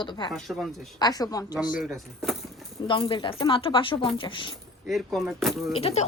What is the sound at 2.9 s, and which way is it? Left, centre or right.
Speech, centre.